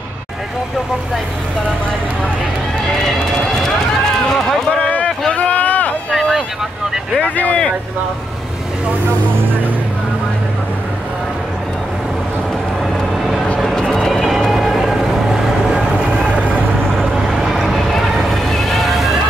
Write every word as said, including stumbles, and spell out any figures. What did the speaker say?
東京国際右から前出ます。頑張れ、駒沢。前出ますので、レイジ。お願いします。東京国際右から前出ます。